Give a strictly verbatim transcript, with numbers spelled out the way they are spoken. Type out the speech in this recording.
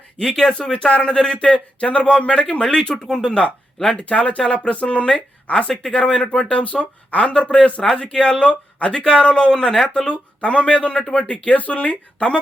ఈ కేసు విచారణ జరిగితే చంద్రబాబు మెడకి మళ్ళీ చుట్టుకుంటుందా? ఇలాంటి చాలా చాలా ప్రశ్నలు ఉన్నాయి. ఆసక్తికరమైనటువంటి అంశం. ఆంధ్రప్రదేశ్ రాజకీయాల్లో అధికారంలో ఉన్న నేతలు తమ మీద ఉన్నటువంటి కేసుల్ని తమ